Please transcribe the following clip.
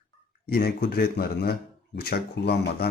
Yine kudret narını bıçak kullanmadan.